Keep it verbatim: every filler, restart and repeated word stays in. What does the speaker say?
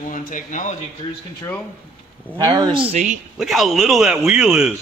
One technology, cruise control, power seat. Look how little that wheel is.